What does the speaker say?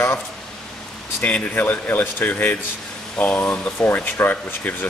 Standard LS2 heads on the 4-inch stroke, which gives